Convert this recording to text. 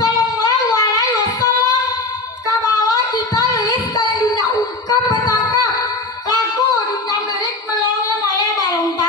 Sallallahu alaihi wasallam, kabawa kita lis dan dunia ungkap betangkap. Lagu dunia melik melonge male balong.